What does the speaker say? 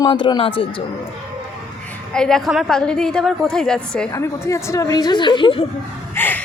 মাত্র নাচের জন্য। এই দেখো, আমার পাগলি দিদিটা আবার কোথায় যাচ্ছে? আমি কোথায় যাচ্ছি আমি নিজেও জানি না।